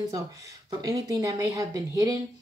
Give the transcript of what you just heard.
Or from anything that may have been hidden.